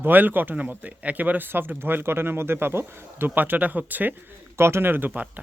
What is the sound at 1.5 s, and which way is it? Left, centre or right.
Speech, right.